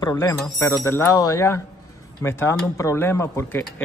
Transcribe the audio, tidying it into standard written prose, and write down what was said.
Problema, pero del lado de allá me está dando un problema porque